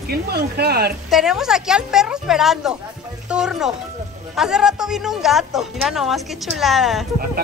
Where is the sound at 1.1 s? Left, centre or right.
Centre.